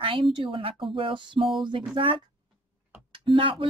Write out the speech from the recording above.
I am doing like a real small zigzag, and that will